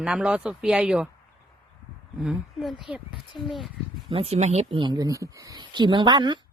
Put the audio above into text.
น้ำรอโซเฟียอยู่ เหมือนเห็บใช่ไหม มันสิมาเฮ็บอหย่างอยู่นี่ ขี่เมืองบ้าน